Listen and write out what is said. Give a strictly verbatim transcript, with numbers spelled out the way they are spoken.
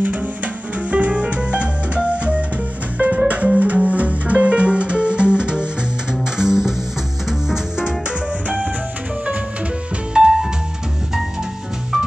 (no speech)